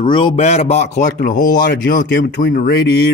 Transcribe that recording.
Real bad about collecting a whole lot of junk in between the radiator.